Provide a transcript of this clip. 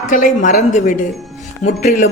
நாட்களை மறந்துவிடு. முற்றிலும்.